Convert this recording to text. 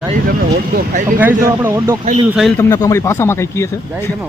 Guys, અમે hot dog ખાઈ લીધું. ગાઈસ, આપણે હોટડોગ ખાઈ લીધું. સાહિલ તમને તમારી ભાષામાં કંઈ કહે છે. ગાઈસ, અમે.